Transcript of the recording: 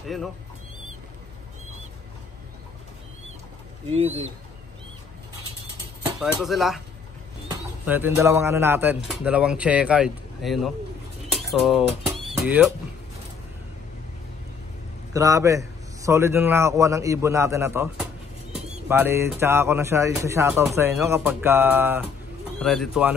Ayun, oh. Easy. So ito sila. So ito yung dalawang ano natin, dalawang checkered. Ayun, oh. So, yep. Grabe, solid yung nakakuha ng ibon natin na to. Bali, tsaka ko na siya isa-shoutout sa inyo kapag ka ready to ano.